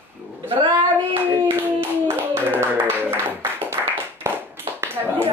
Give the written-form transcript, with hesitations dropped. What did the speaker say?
Bravi!